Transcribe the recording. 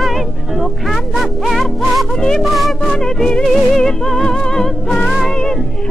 So kann das Herz auch niemals ohne die Liebe sein.